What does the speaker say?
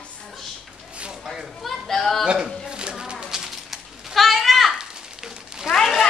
What the? Kyra! Kyra!